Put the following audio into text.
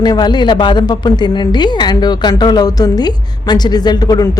వాళ్ళు ఇలా బాదం పప్పుని తినండి అండ్ కంట్రోల్ అవుతుంది, మంచి రిజల్ట్ కూడా ఉంటుంది.